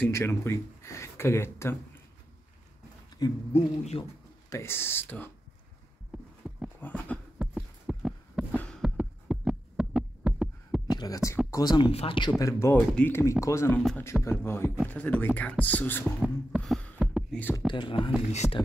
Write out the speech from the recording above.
Sincero, un po' di caghetta. È buio pesto. Qua. Ragazzi, cosa non faccio per voi? Ditemi cosa non faccio per voi. Guardate dove cazzo sono. Nei sotterranei di sta.